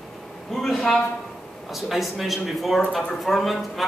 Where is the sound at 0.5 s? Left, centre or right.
Centre.